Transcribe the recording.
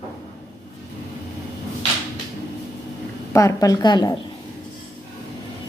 Purple color.